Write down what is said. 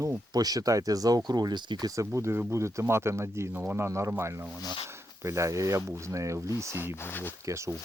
Ну, посчитайте, заокруглю, скільки це буде, ви будете мати надійно, вона нормальна, вона пиляє. Я був з нею в лісі, і було таке, що.